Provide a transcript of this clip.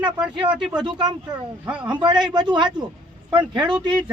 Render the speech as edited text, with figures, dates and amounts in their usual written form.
પરસેવાથી બધું કામ સંભાળે, એ બધું સાચું, પણ ખેડૂત ઈ.